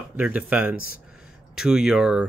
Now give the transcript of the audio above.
their defense to your